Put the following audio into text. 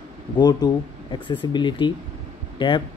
Go to accessibility, tap.